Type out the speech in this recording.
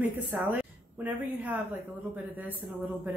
Make a salad. Whenever you have like a little bit of this and a little bit